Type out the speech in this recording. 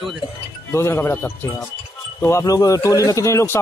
2 दिन का व्रत रखते हैं आप। तो आप लोग टोली में कितने लोग?